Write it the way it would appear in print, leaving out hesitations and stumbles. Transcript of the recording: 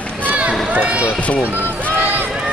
Kommer koster 2 minutter.